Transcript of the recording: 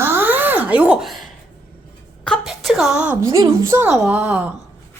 아, 이거 카페트가 무게를 흡수하나 봐.